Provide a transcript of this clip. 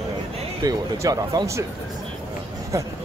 对我的教导方式。